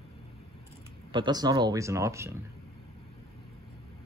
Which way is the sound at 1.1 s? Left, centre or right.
Centre.